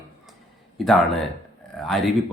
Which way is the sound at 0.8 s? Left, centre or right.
Centre.